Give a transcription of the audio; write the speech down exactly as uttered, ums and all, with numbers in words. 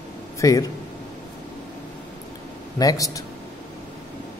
फिर नेक्स्ट।